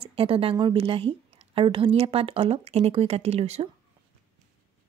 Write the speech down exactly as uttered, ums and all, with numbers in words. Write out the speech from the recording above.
এটা ডাঙৰ বিলাহী আৰু ধনিয়া পাত অলপ এনেকৈ কাটি লৈছোঁ।